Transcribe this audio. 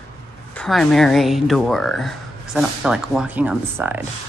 Primary door, because I don't feel like walking on the side.